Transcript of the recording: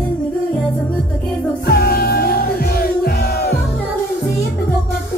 누구야? 전부터 계속. 뭔가 왠지 예쁜 것 같은.